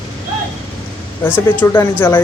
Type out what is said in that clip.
Recipe చూడడానికి చాలా.